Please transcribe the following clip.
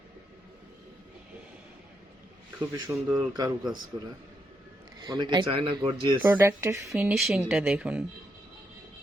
খুবই সুন্দর কারুকাজ করা। অনেকে চায় না গর্জিয়াস। প্রোডাক্টের ফিনিশিংটা দেখুন।